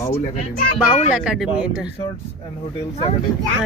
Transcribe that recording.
Baul academy এটা। Resorts and hotels academy.